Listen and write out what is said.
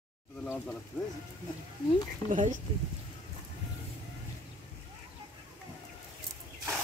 লজ্জা লাগছে।